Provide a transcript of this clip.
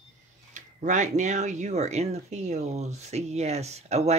Right now, you are in the fields. Yes, away.